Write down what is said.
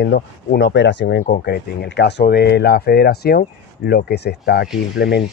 Una operación en concreto. En el caso de la federación, lo que se está aquí